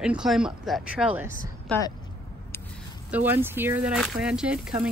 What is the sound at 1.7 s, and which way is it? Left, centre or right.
Speech, centre.